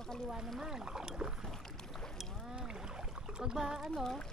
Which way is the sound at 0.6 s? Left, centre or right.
Centre.